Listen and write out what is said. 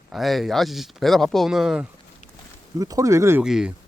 아이, 아저씨 배달 바빠 오늘. 여기 털이 왜 그래 여기.